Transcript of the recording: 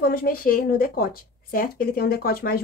Vamos mexer no decote, certo? Porque ele tem um decote mais